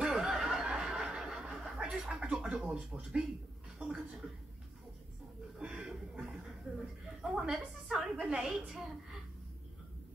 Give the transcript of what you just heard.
I don't know where I'm supposed to be. What am I going to say? Oh, I'm ever so sorry we're late.